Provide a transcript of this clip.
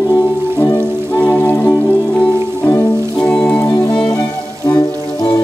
(no speech)